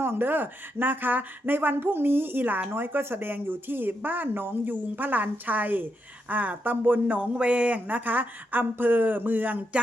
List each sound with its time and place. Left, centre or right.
0.0 s speech: right
7.1 s speech: right
7.9 s speech: right